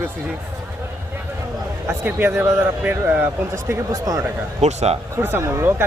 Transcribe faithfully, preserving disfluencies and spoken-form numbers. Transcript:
আজকের পেঁয়াজের বাজার আপনার পঞ্চাশ থেকে পঁচপান্ন টাকা খরচা। খুচরা মূল্য।